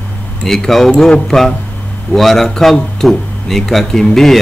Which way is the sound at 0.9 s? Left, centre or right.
Centre.